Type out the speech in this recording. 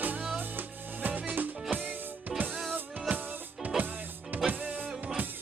Maybe we found love right where we.